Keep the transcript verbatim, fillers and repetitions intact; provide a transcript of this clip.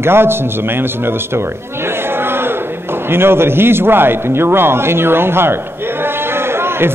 God sends a man, it's another story. You know that he's right and you're wrong in your own heart. If